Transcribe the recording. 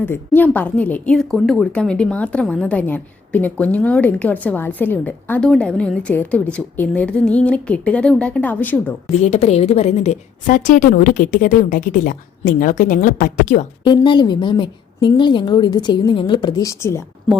ഞാൻ പറഞ്ഞില്ലേ, ഇത് കൊണ്ടു കൊടുക്കാൻ വേണ്ടി മാത്രം വന്നതാ ഞാൻ. പിന്നെ കുഞ്ഞുങ്ങളോട് എനിക്ക് കുറച്ച് വാത്സല്യമുണ്ട്, അതുകൊണ്ട് അവനെ ഒന്ന് ചേർത്ത് പിടിച്ചു. എന്നെടുത്ത് നീ ഇങ്ങനെ കെട്ടുകഥ ഉണ്ടാക്കേണ്ട ആവശ്യമുണ്ടോ? ഇത് കേട്ടപ്പോ രേവതി പറയുന്നുണ്ട്, സച്ചേട്ടൻ ഒരു കെട്ടുകഥ ഉണ്ടാക്കിയിട്ടില്ല, നിങ്ങളൊക്കെ ഞങ്ങളെ പറ്റിക്കുക. എന്നാലും വിമലമേ, നിങ്ങൾ ഞങ്ങളോട് ഇത് ചെയ്യുന്ന ഞങ്ങൾ പ്രതീക്ഷിച്ചില്ല.